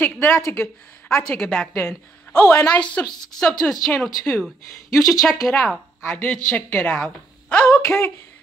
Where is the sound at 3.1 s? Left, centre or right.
Left.